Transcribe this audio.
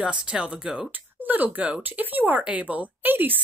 Just tell the goat, little goat, if you are able, 80.